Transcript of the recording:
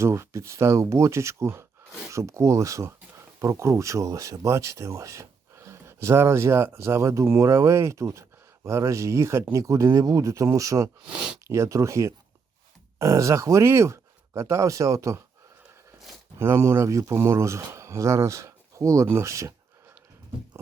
Підставив бочечку, щоб колесо прокручувалося. Бачите, ось. Зараз я заведу муравей тут в гаражі. Їхати нікуди не буду, тому що я трохи захворів, катався ото на мурав'ю по морозу. Зараз холодно ще.